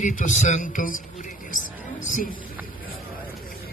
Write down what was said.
Espírito Santo. Sim.